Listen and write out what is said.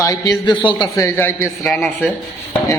IPS দিয়ে চলতেছে, এই যে আইপিএস রান আছে।